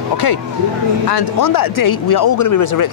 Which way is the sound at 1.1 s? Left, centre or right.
Left.